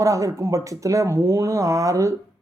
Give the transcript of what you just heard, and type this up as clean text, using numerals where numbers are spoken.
இருக்கும் பட்சத்தில் 3, 6.